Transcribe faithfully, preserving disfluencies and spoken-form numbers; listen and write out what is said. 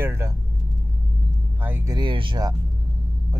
A igreja.